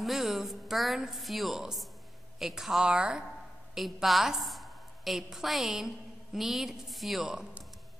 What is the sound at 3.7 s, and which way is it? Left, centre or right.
A woman's voice, centre.